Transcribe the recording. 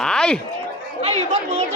ไป